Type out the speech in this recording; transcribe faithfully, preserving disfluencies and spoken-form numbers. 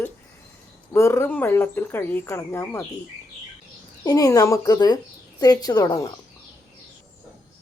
വെറും വെള്ളത്തിൽ കഴുകിക്കളഞ്ഞാൽ മതി. ഇനി നമുക്കിത് തേച്ച് തുടങ്ങാം.